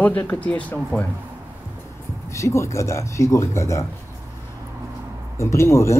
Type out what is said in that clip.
Decât este un poem. Sigur că da, sigur că da. În primul rând,